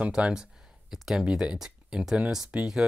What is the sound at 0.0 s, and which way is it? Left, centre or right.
Speech, centre.